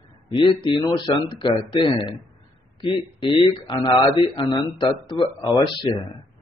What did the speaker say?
ये तीनों संत कहते हैं कि एक अनादि अनंत तत्व अवश्य है।